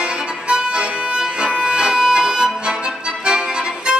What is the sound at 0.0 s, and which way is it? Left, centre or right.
Music, centre.